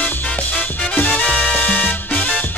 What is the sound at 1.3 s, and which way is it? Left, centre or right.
Music, left.